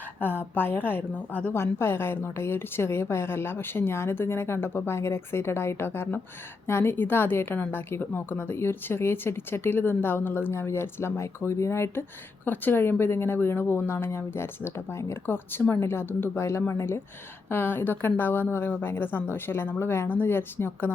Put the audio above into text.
പയറായിരുന്നു. അത് വൻ പയറായിരുന്നു കേട്ടോ, ഈ ഒരു ചെറിയ പയറല്ല. പക്ഷേ ഞാനിതിങ്ങനെ കണ്ടപ്പോൾ ഭയങ്കര എക്സൈറ്റഡ് ആയിട്ടോ. കാരണം ഞാൻ ഇതാദ്യമായിട്ടാണ് ഉണ്ടാക്കി നോക്കുന്നത്. ഈ ഒരു ചെറിയ ചെടിച്ചട്ടിയിൽ ഇത് ഉണ്ടാവും എന്നുള്ളത് ഞാൻ വിചാരിച്ചില്ല. മൈക്രോ ഗ്രീനായിട്ട് കുറച്ച് കഴിയുമ്പോൾ ഇതിങ്ങനെ വീണ് പോകുമെന്നാണ് ഞാൻ വിചാരിച്ചത് കേട്ടോ. ഭയങ്കര കുറച്ച് മണ്ണിൽ, അതും ദുബായിലെ മണ്ണിൽ ഇതൊക്കെ ഉണ്ടാവുക എന്ന് പറയുമ്പോൾ ഭയങ്കര സന്തോഷമല്ലേ. നമ്മൾ വേണമെന്ന് വിചാരിച്ച് ഒക്കെ.